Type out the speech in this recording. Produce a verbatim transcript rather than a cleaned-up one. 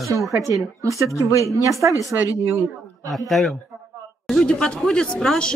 Чем вы хотели. Но все-таки вы не оставили свою аритмию у них? Оставил. Люди подходят, спрашивают.